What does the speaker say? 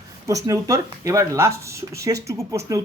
প্রশ্নের উত্তর। এবার লাস্ট শেষটুকু প্রশ্নের।